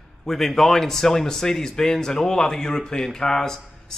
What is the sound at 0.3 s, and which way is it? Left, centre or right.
A man's voice, centre.